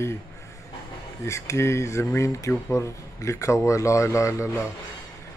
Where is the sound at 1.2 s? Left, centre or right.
Left.